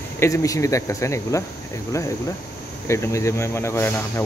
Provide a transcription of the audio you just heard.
এই যে মেশিনটি দেখতেছেন, এগুলা এগুলা এগুলা এটার মধ্যে মনে করেন আপনি।